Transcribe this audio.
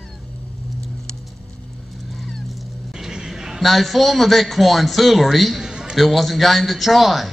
No form of equine foolery Bill wasn't game to try.